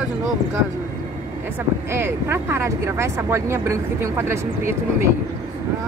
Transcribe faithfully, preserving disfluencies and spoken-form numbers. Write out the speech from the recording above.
De novo, no caso. Essa, é, pra parar de gravar, essa bolinha branca que tem um quadradinho preto no meio.